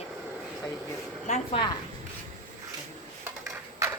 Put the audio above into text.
ใส่เห็ด นางฟ้า